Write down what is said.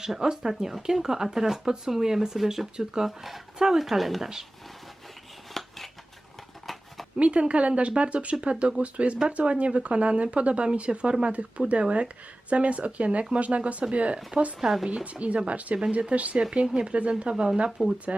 Nasze ostatnie okienko, a teraz podsumujemy sobie szybciutko cały kalendarz. Mi ten kalendarz bardzo przypadł do gustu, jest bardzo ładnie wykonany, podoba mi się forma tych pudełek. Zamiast okienek można go sobie postawić i zobaczcie, będzie też się pięknie prezentował na półce.